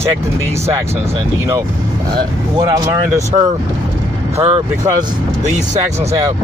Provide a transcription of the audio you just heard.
Protecting these Saxons. And you know, what I learned is her because these Saxons have